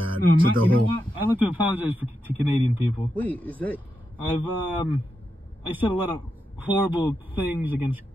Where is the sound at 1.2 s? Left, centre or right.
Centre.